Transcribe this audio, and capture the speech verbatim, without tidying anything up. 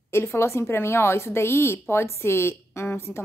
Ele falou assim pra mim, ó, isso daí pode ser um sintoma.